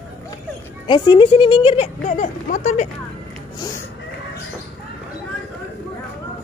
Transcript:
Sini, sini minggir, Dek. Dek, Dek, motor, Dek.